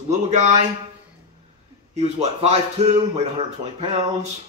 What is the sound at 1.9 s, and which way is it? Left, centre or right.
Speech, right.